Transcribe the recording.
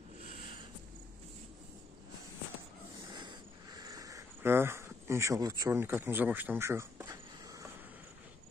Və inşallah çornikatımıza başlamışıq.